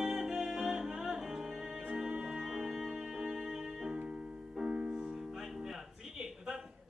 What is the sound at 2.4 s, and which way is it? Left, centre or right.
Music, centre.